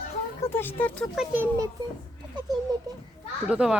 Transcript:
Arkadaşlar toka cenneti. Toka cenneti. Burada da var.